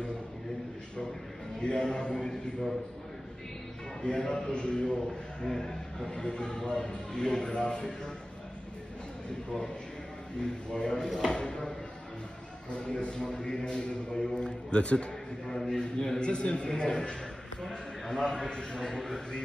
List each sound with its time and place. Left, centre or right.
1.6 s a man's voice: left
4.0 s a man's voice: left
4.3 s a man's voice: left
4.6 s a man's voice: left
5.5 s speech: centre
6.0 s a man's voice: left
10.4 s a man's voice: left
12.7 s a man's voice: left
15.4 s a man's voice: centre
17.6 s a man's voice: centre